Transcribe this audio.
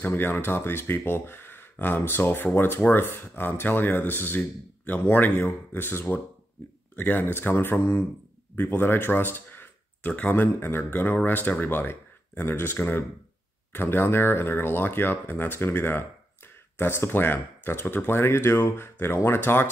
Coming down on top of these people. So for what it's worth, I'm telling you, I'm warning you, this is what, again, it's coming from people that I trust. They're coming and they're going to arrest everybody. And they're just going to come down there and they're going to lock you up, and that's going to be that. That's the plan. That's what they're planning to do. They don't want to talk.